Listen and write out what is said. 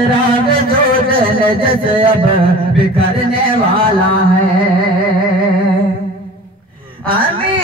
राग जोजन जैसे अब बिखरने वाला है।